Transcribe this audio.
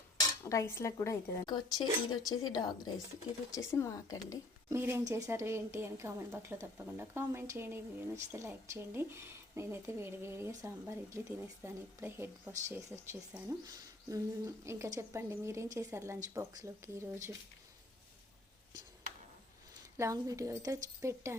రైస్లకు కూడా అవుతుంది. ఇది వచ్చేసి డాగ్ రైస్, ఇది వచ్చేసి మాకండి. మీరేం చేశారు ఏంటి అని కామెంట్ బాక్స్లో తప్పకుండా కామెంట్ చేయండి. వీడియో నచ్చితే లైక్ చేయండి. నేనైతే వేడి వేడిగా సాంబార్ ఇడ్లీ తినేస్తాను. ఇప్పుడే హెడ్ వాష్ చేసి వచ్చేసాను. ఇంకా చెప్పండి, మీరేం చేశారు లంచ్ బాక్స్లోకి ఈరోజు? లాంగ్ వీడియో అయితే పెట్టాను.